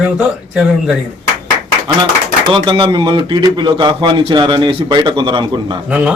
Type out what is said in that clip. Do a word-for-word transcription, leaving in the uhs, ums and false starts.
ప్రేమతో చేరడం జరిగింది. అన్న, బలవంతంగా మిమ్మల్ని టీడీపీలోకి ఆహ్వానించినారనేసి బయట కొందరు అనుకుంటున్నారు. నన్ను.